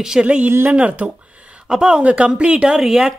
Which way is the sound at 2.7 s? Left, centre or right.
Centre.